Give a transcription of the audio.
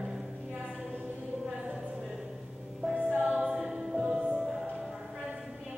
We ask for healing presence with ourselves and those of our friends and family.